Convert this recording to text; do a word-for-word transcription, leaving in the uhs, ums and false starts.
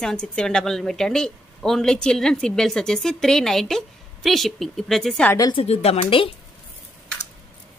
Seven six seven double nine పెట్టండి. Only children's hip belts వచ్చేసి three ninety free shipping. ఇప్పుడు వచ్చేసి adults చూద్దామండి.